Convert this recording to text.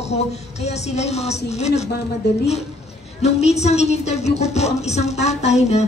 Ako, kaya sila yung mga senior nagmamadali. Nung minsang in-interview ko po ang isang tatay na